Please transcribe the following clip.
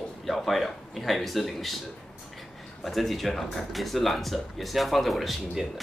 咬坏了，你还以为是零食，把整体觉得好看，也是蓝色，也是要放在我的新店的。